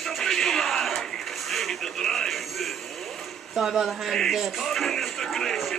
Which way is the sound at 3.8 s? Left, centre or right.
Centre.